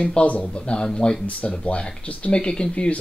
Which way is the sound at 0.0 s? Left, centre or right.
Centre.